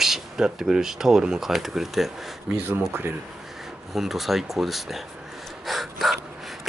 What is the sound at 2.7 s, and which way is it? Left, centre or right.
Speech, right.